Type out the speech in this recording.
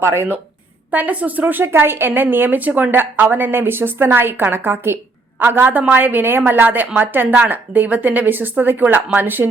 പറയുന്നു. തന്റെ ശുശ്രൂഷയ്ക്കായി എന്നെ നിയമിച്ചുകൊണ്ട് അവൻ എന്നെ വിശ്വസ്തനായി കണക്കാക്കി. അഗാധമായ വിനയമല്ലാതെ മറ്റെന്താണ് ദൈവത്തിന്റെ വിശ്വസ്തതയ്ക്കുള്ള മനുഷ്യന്റെ